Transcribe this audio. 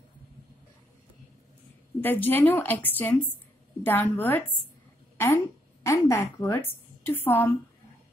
The genu extends downwards and backwards to form